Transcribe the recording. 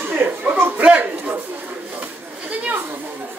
Брек!